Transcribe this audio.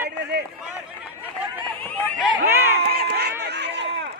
Side में से।